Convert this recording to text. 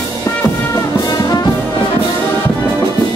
(no speech)